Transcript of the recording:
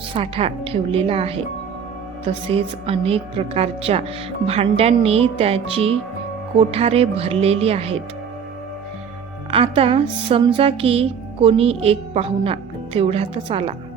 साठा ठेवलेला आहे. तसेच अनेक प्रकारच्या भांड्यांनी त्याची कोठारे भरलेली आहेत. आता समजा की कोणी एक पाहुणा तेवढ्यातच आला.